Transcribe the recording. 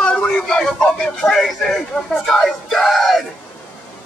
What are you guys fucking crazy? This guy's dead!